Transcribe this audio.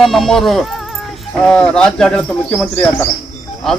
ನಮ್ಮವರು ರಾಜ್ಯಾಡಳಿತ ಮುಖ್ಯಮಂತ್ರಿ ಆಗ್ತಾರೆ.